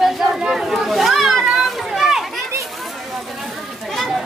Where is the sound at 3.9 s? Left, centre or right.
Centre.